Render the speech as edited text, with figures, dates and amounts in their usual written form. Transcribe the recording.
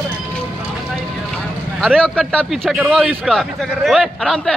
अरे वो कट्टा पीछे करवाओ इसका। ओए आराम से।